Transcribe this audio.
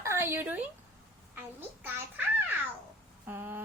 Are you doing? I make a cow. อ๋อ.